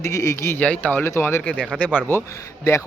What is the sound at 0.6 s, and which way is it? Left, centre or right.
Speech, centre.